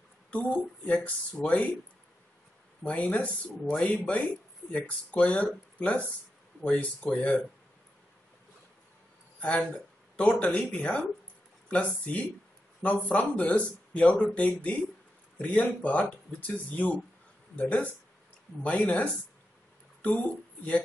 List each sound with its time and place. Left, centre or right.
0.3 s speech: left
2.8 s speech: left
9.4 s speech: centre